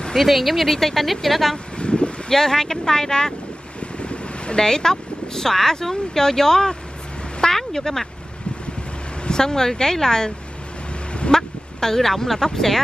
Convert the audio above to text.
Đi thuyền giống như đi Titanic vậy đó con. Giơ hai cánh tay ra, để tóc xõa xuống cho gió tán vô cái mặt. Xong rồi cái là bắt tự động là tóc sẽ.